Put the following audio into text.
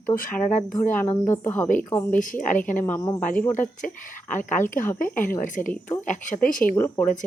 তো সারা রাত ধরে আনন্দ তো হবেই কম বেশি। আর এখানে মাম্মাম বাজি ফোটাচ্ছে, আর কালকে হবে অ্যানিভার্সারি, তো একসাথেই সেইগুলো পড়েছে।